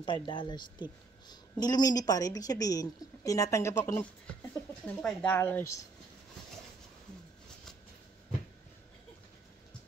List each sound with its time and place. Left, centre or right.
0.3 s a woman's voice: centre